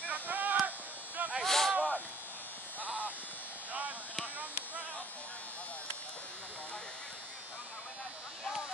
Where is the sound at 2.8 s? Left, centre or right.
Right.